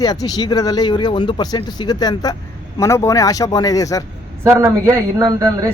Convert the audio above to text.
ಅತಿ ಶೀಘ್ರದಲ್ಲೇ ಇವರಿಗೆ 1% ಸಿಗುತ್ತೆ ಅಂತ ಮನೋಭಾವನೆ, ಆಶಾಭಾವನೆ ಇದೆ ಸರ್. ಸರ್, ನಮಗೆ ಇನ್ನೊಂದಂದ್ರೆ.